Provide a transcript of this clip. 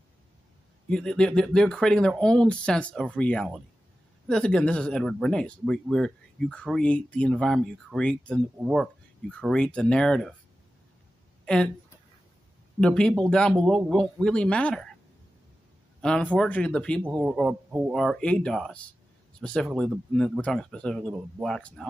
They're creating their own sense of reality. This, again, this is Edward Bernays, where you create the environment, you create the work, you create the narrative. And the people down below won't really matter. And unfortunately, the people who are ADOS, specifically, we're talking specifically about the blacks now.